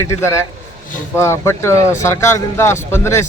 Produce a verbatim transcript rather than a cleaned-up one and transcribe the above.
ಇಟ್ಟಿದ್ದಾರೆ. ಬಟ್ ಸರ್ಕಾರದಿಂದ ಸ್ಪಂದನೆ.